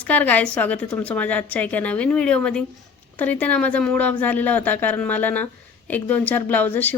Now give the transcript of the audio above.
नमस्कार गाईज, स्वागत आहे तुमचं माझ्या आजच्या एका नवीन व्हिडिओमध्ये. तर इथे ना माझा मूड ऑफ झालेला होता, कारण मला ना एक दोन चार ब्लाउजं.